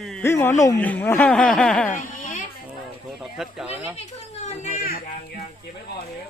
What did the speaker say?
พี่หมอหนุ่ม โอ้โทรศัพท์ชัดเจ๋วนะ ยังเก็บไว้ก่อนเลย